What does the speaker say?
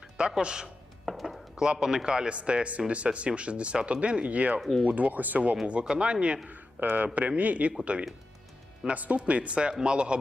Також клапани Каліс TS7761 є у двохосьовому виконанні, прямі і кутові. Наступний — це малогабаритний.